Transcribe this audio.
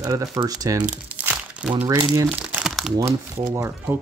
Out of the first 10, one Radiant, one full art.